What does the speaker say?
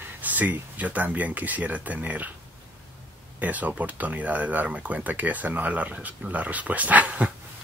Sí, yo también quisiera tener esa oportunidad de darme cuenta que esa no es la respuesta.